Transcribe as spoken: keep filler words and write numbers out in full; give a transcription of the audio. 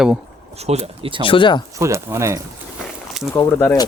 যাবো। সোজা, ইচ্ছা মতো। সোজা? সোজা, মানে তুমি কবরে দাঁড়ায়।